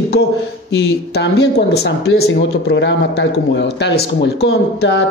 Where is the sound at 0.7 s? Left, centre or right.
Left.